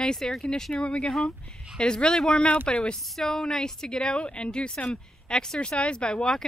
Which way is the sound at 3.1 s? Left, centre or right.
Centre.